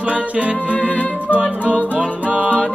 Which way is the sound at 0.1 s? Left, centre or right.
Right.